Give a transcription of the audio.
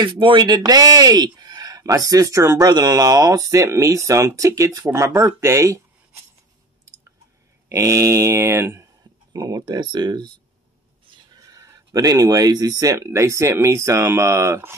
For you today. My sister and brother-in-law sent me some tickets for my birthday. And I don't know what this is. But anyways, they sent me some